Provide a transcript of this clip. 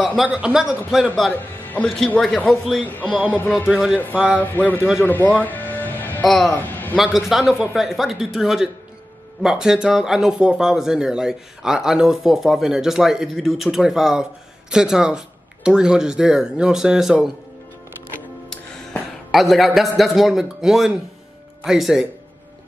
I'm not gonna complain about it. I'm gonna keep working. Hopefully, I'm gonna put on 305, whatever, 300 on the bar. Because I know for a fact if I could do 300 about 10 times, I know 4 or 5 is in there. Like I know 4 or 5 in there. Just like if you do 225 10 times, 300 is there. You know what I'm saying? So that's one, how you say it?